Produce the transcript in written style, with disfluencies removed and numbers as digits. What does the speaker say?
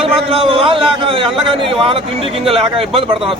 వాన లేక ఎండగాని వాన తిండి గింజ లేక ఇబ్బంది పడుతున్నారు.